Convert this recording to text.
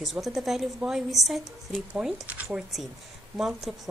What is the value of pi we set? 3.14. Multiply.